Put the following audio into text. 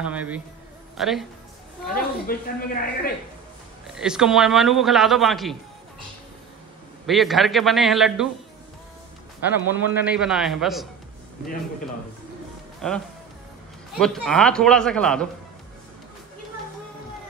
हमें भी। अरे अरे वो बिस्तर में गिराएगा रे। इसको मनु को खिला दो बाकी। भैया घर के बने हैं लड्डू, है ना, मुनमुन ने नहीं बनाए हैं बस। ये हमको खिला दो, है ना वो। हाँ थोड़ा सा खिला दो।